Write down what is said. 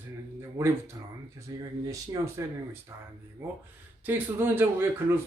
이제 올해부터는 그래서 이거 굉장히 신경 써야 되는 것이다. 그리고 토익 소득은 이제 위에 근로.